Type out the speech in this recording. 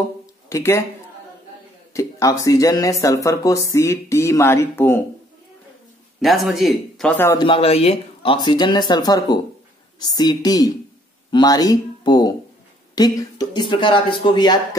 ठीक है, ऑक्सीजन ने सल्फर को CT मारी पो। ध्यान समझिए, थोड़ा सा और दिमाग लगाइए। ऑक्सीजन ने सल्फर को CT मारी पो, ठीक। तो इस प्रकार आप इसको भी याद।